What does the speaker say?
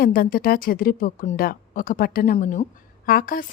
అందంతటా చెదిరిపోకుండా ఒక పట్టణమును ఆకాశ.